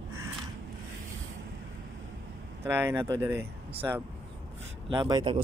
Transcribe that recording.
Try na to dire. Usab. Labay tag.